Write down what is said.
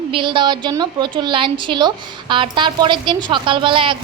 বিল দেওয়ার জন্য প্রচুর লাইন ছিল। আর তারপরের দিন সকালবেলা।